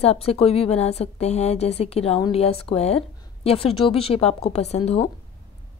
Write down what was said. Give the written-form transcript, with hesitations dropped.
हिसाब से कोई भी बना सकते हैं, जैसे कि राउंड या स्क्वायर या फिर जो भी शेप आपको पसंद हो।